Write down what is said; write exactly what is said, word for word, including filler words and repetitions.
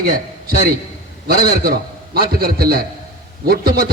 சரி, வரவேற்கிறோம், மாற்று கருத்து இல்ல. ஒட்டுமொத்த.